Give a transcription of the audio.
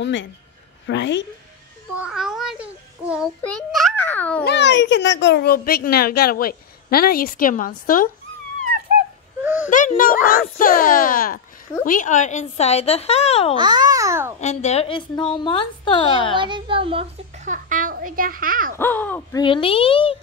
Woman, right? But I want to go open now. No, you cannot go real big now. You gotta wait. Nana, you scared monster? There's no monster. We are inside the house. Oh. And there is no monster. Then what if a monster cut out of the house? Oh, really?